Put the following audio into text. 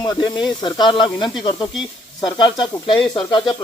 मध्ये मी सरकारला विनंती करतो की सरकारच्या कुठल्याही सरकारच्या.